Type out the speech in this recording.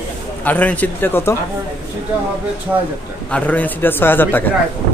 18 ইঞ্চিটা কত? সেটা হবে 6000 টাকা। 18 ইঞ্চিটা 6000 টাকা।